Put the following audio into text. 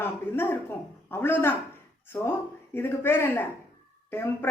அப்படின்னு தான் இருக்கும். அவ்வளோதான். ஸோ இதுக்கு பேர் என்ன?